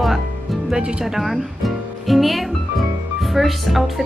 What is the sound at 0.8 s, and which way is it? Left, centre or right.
Speech, right.